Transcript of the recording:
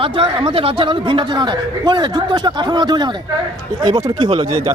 আমাদের রাজ্যের আলু ভিন রাজ্যে জানা দেয়, পরে যুক্তরাষ্ট্র কাঠামোর মাধ্যমে জানা দেয়। এবছর কি হলো যে?